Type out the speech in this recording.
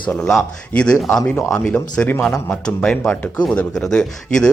சொல்லலாம். இது அமினோ அமிலம் செரிமானம் மற்றும் பயன்பாட்டுக்கு உதவுகிறது. இது